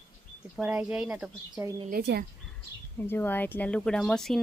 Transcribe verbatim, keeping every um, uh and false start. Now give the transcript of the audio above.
તે ભરાઈ જાય ને તો પછી જઈને લેજા. જો આ એટલા લુગડા મશીન.